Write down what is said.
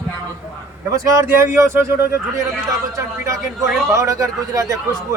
નમસ્કાર દેવીઓ, સજોડો છો જુનિયર અમિતાભ બચ્ચન, પિનાકિન ગોહિલ, ભાવનગર, ગુજરાત. ખુશ્બુ.